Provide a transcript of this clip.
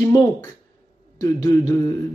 Manque de